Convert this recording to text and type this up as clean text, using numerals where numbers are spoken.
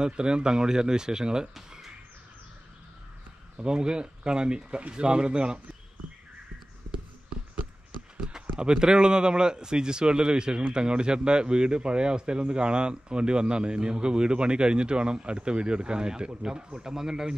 ഇത്രയും തങ്കമണി ചേട്ടന്റെ വിശേഷങ്ങൾ. അപ്പോൾ നമുക്ക് കാണാം, ഇനി സ്ഥാപനത്തിൽ കാണാം. അപ്പോൾ ഇത്രയേ ഉള്ളൂ നമ്മളെ CGS വേൾഡിലെ വിശേഷങ്ങൾ. തങ്കമണി ചേട്ടന്റെ വീട് പഴയ അവസ്ഥയിലൊന്ന് കാണാൻ വേണ്ടി വന്നാണ്. ഇനി നമുക്ക് വീട് പണി കഴിഞ്ഞിട്ട് വേണം അടുത്ത വീഡിയോ എടുക്കാനായിട്ട്. കുട്ടം വന്നിട്ടുണ്ടാവും.